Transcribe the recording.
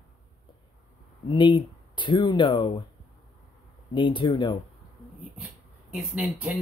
Nintendo. Nintendo. It's Nintendo.